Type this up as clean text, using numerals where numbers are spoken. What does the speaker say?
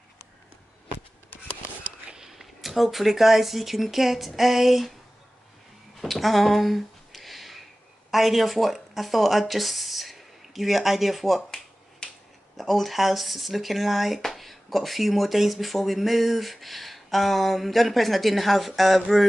Hopefully, guys, you can get a idea of what I thought. I'd just give you an idea of what the old house is looking like. Got a few more days before we move. The only person I didn't have a room.